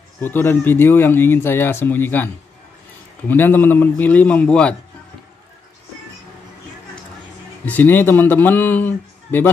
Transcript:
Foto dan video yang ingin saya sembunyikan. Kemudian teman-teman pilih membuat. Di sini teman-teman bebas.